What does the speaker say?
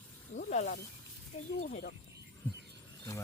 รู้แล้วล่ะจะอยู่ให้ดอก